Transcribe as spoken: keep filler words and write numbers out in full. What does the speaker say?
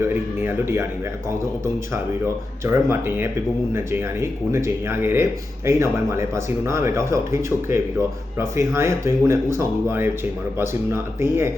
အဲ့ဒီနေရာလွတ်တွေကနေပဲအကောင်းဆုံးအသုံးချပြီးတော့ Gerard Martin ရဲ့ပေးပို့မှုနှစ်ကြိမ်ကနေဂိုးနှစ်ကြိမ်ရခဲ့တယ်။အဲဒီနောက်ပိုင်းမှာလည်းဘာစီလိုနာကပဲတောက်လျှောက်ထိန်းချုပ်ခဲ့ပြီးတော့ Rafinha ရဲ့သွင်းဂိုးနဲ့ဦးဆောင်ပြီးသွားတဲ့အချိန်မှာတော့ဘာစီလိုနာအသင်းရဲ့